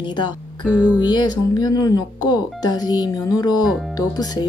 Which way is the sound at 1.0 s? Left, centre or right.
Centre.